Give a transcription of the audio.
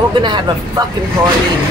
We're gonna have a fucking party.